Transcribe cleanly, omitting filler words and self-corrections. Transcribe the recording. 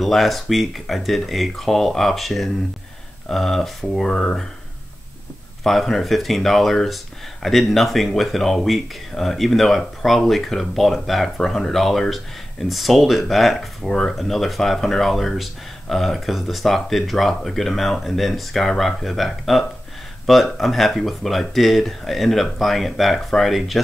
Last week I did a call option for $515. I did nothing with it all week, even though I probably could have bought it back for $100 and sold it back for another $500 because the stock did drop a good amount and then skyrocketed back up. But I'm happy with what I did. I ended up buying it back Friday just